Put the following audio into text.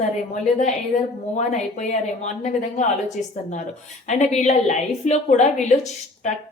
లేదా either move on అయిపోయారేమో అన్న విధంగా ఆలోచిస్తున్నారు. అండ్ వీళ్ళ లైఫ్లో కూడా వీళ్ళు స్ట్రక్.